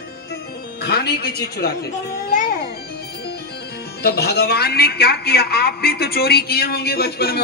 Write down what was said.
खाने की चीज चुराते थे। तो भगवान ने क्या किया? आप भी तो चोरी किए होंगे बचपन में।